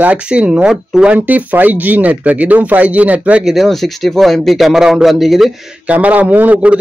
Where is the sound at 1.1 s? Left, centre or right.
Right.